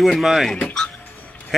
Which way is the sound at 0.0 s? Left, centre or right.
Centre.